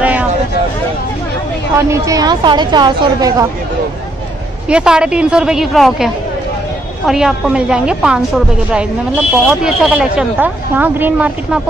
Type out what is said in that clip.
है यहाँ पे। और नीचे यहाँ 450 रुपये का, ये 350 रुपये की फ्रॉक है और ये आपको मिल जाएंगे 500 रुपये के प्राइस में। मतलब बहुत ही अच्छा कलेक्शन था यहाँ ग्रीन मार्केट में आपको।